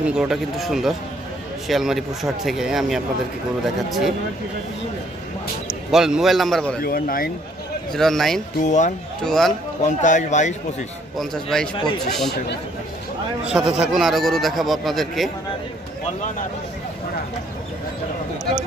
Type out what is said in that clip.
গরুটা কিন্তু সুন্দর। শিয়ালমারি পশুহাট থেকে আমি আপনাদেরকে গরু দেখাচ্ছি। বলেন মোবাইল নাম্বার বলেন। 09 09 21 21 50 22 25 50 22 25। সাথে থাকুন, আরো গরু দেখাবো আপনাদেরকে।